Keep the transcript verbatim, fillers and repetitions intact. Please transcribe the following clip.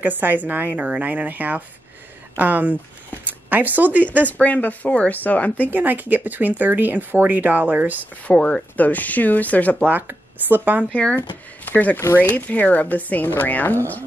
A size nine or a nine and a half. Um, I've sold the, this brand before, so I'm thinking I could get between thirty and forty dollars for those shoes. There's a black slip-on pair. Here's a gray pair of the same brand.